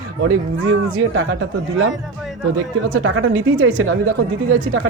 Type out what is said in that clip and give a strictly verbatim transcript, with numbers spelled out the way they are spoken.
অনেক বুঝিয়ে বুঝিয়ে টাকাটা তো দিলাম। তো দেখতে পাচ্ছ টাকাটা নিতেই চাইছে না, আমি দেখো দিতে চাইছি টাকা।